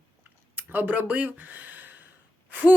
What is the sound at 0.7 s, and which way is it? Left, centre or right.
Speech, right.